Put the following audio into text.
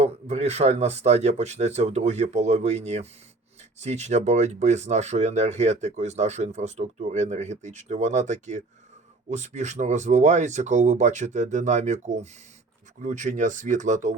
Вирішальна стадія почнеться в другій половині січня боротьби з нашою енергетикою, з нашою інфраструктурою енергетичною. Вона таки успішно розвивається. Коли ви бачите динаміку включення світла, то